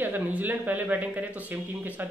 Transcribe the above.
अगर न्यूजीलैंड पहले बैटिंग करे तो सेम टीम के साथ।